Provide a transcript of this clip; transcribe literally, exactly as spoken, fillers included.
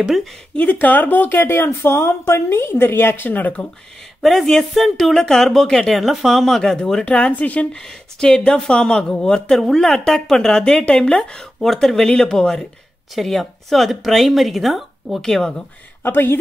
இது கார்போகேட்டையான் ஃபார்ம் பண்ணி இந்த ரியாக்ஷன் நடக்கும். வேறஸ் எஸ்என் டூவில் கார்போகேட்டையான்லாம் ஃபார்ம் ஆகாது, ஒரு டிரான்சிஷன் ஸ்டேட் தான் ஃபார்ம் ஆகும். ஒருத்தர் உள்ளே அட்டாக் பண்ணுற அதே டைமில் ஒருத்தர் வெளியில் போவார், சரியா? ஸோ அது ப்ரைமரிக்கு தான் ஓகேவாகும். அப்போ இது.